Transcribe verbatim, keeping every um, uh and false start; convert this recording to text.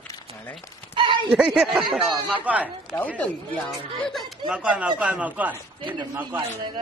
来嘞。哎呀，马怪，都对标。马怪，马怪，马怪，真的马怪。